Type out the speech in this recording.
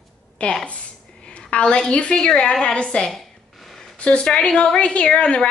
S. I'll let you figure out how to say it. So starting over here on the